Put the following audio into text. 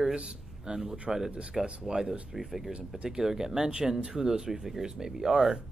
And we'll try to discuss why those three figures in particular get mentioned, who those three figures maybe are.